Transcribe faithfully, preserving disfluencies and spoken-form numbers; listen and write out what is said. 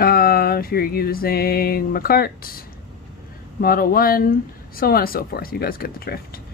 Uh, if you're using Makartt, Model one, so on and so forth. You guys get the drift.